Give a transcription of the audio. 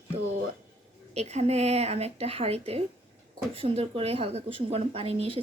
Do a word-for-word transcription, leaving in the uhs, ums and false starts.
তো এখানে আমি একটা হাঁড়িতে খুব সুন্দর করে হালকা কুসুম গরম পানি নিয়ে এসেছি।